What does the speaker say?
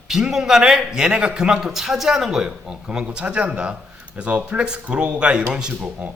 빈 공간을 얘네가 그만큼 차지하는 거예요. 그만큼 차지한다. 그래서 flex grow가 이런 식으로.